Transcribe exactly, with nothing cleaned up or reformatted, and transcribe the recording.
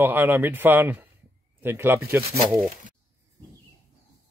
Noch einer mitfahren, den klappe ich jetzt mal hoch.